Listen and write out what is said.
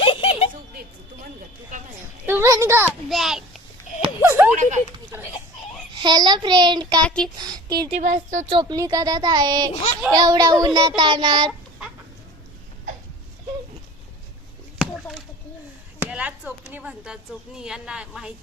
चूक दे, तू म्हण ग, तू काय म्हणायचं? तू म्हण ग. Bat. इकडं कर, इकडं. हॅलो फ्रेंड, काकी किती मस्त चोपणी करत आहे एवढ्या उन्हात तानात. याला चोपणी म्हणतात, चोपणी. यांना माहिती.